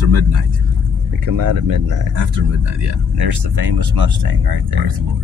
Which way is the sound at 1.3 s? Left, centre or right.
Right.